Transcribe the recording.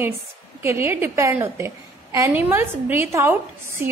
Needs के लिए depend होते हैं। Animals breathe out.